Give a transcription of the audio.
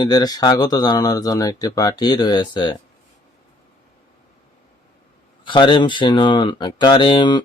স্বাগত জানানোর জন্য একটি পার্টি রয়েছে। খারিম শিনুন কারিম।